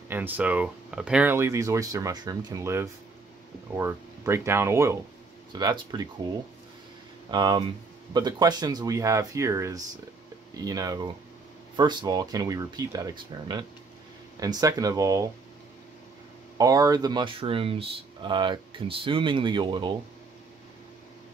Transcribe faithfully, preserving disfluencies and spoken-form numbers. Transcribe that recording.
And so apparently these oyster mushroom can live or break down oil. So that's pretty cool. Um, but the questions we have here is, you know, first of all, can we repeat that experiment? And second of all, are the mushrooms uh, consuming the oil?